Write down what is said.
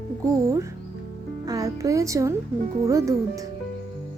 গুড় আর প্রয়োজন গুঁড়ো দুধ।